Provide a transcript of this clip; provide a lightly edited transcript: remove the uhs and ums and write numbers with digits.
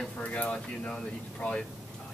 For a guy like you, knowing that you could probably